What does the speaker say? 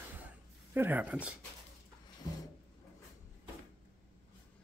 It happens.